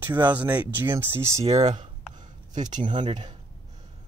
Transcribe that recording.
2008 GMC Sierra 1500.